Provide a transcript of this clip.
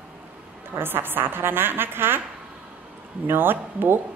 โทรศัพท์สาธารณะนะคะ โน้ตบุ๊ก